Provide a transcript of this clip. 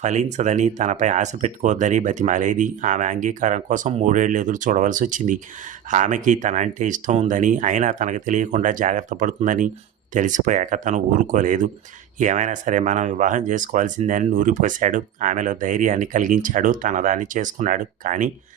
ఫలించదని, తనపై ఆశ పెట్టుకోవద్దని బతిమాలేది. ఆమె అంగీకారం కోసం 3 ఏళ్ళు ఎదురు చూడవలసి వచ్చింది. ఆమెకి తనంటే ఇష్టం ఉందని, అయినా తనకు తెలియకుండా జాగ్రత్త పడుతుందని తెలిసిపోయాక తను ఊరుకోలేదు. ఏమైనా సరే మనం వివాహం చేసుకోవాల్సిందే అని నూరిపోశాడు. ఆమెలో ధైర్యాన్ని కలిగించాడు. తనదాన్ని చేసుకున్నాడు. కానీ